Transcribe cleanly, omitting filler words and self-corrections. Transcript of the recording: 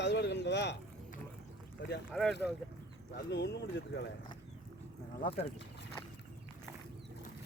அது கிடந்ததா? சரியா? அது ஒன்று மட்டும் செத்துருக்காளே. நல்லா தான் இருக்கு.